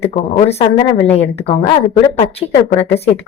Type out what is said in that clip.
எடுத்துக்கோங்க. ஒரு சந்தன வில்லை எடுத்துக்கோங்க. அது கூட பச்சை கற்பூரத்தை சேர்த்துக்கோங்க.